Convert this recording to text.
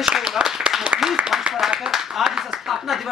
करूंगा तो प्लीज मंच पर आकर आज इस स्थापना दिवस।